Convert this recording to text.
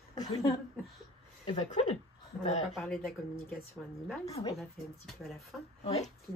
Cool. Et bah cool. On n'a pas parlé de la communication animale, on l'a fait un petit peu à la fin. Ouais. Qui